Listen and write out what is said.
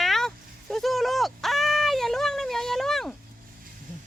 วสู้ๆลูกอ้าอย่าล่วงนะเหมียวอย่าล่วง